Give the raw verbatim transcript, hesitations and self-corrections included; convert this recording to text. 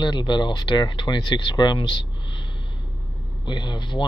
Little bit off there, twenty-six grams. We have one.